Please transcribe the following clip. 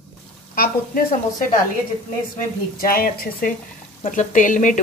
आप उतने समोसे डालिए जितने इसमें भीग जाएं अच्छे से, मतलब तेल में।